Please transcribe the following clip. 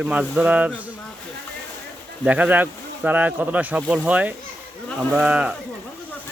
মাছ ধরার দেখা যাক তারা কতটা সফল হয়। আমরা।